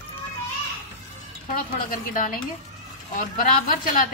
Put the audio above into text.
थोड़ा थोड़ा करके डालेंगे और बराबर चलाते।